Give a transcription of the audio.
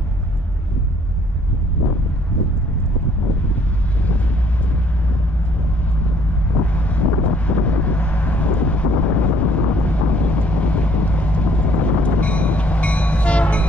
(no speech)